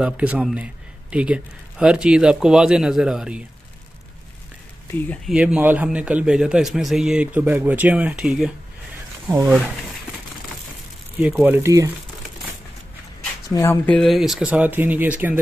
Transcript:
आपके सामने है, ठीक है। हर चीज़ आपको वाज़ेह नज़र आ रही है, ठीक है। ये माल हमने कल भेजा था, इसमें से ये एक दो बैग बचे हुए हैं, ठीक है। और ये क्वालिटी है इसमें। हम फिर इसके साथ ही नहीं कि इसके अंदर।